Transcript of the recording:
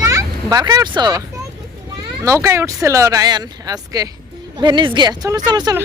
বারকায় উঠছো? নৌকায় উঠছিল রায়ান আজকে ভেনিস গিয়া। চলো চলো চলো।